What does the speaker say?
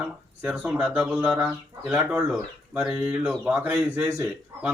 సిరసం పెద్దబ్బుల ద్వారా ఇలాంటి వాళ్ళు మరి వీళ్ళు బోకరేజ్ చేసి.